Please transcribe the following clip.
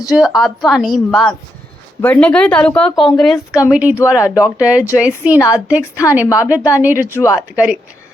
આપવાની માંગ. વડનગર તાલુકા કોંગ્રેસ કમિટી દ્વારા ડોક્ટર જયસિંહના અધ્યક્ષસ્થાને મામલતદારને રજૂઆત કરી.